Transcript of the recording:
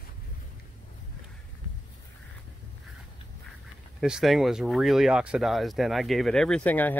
This thing was really oxidized and I gave it everything I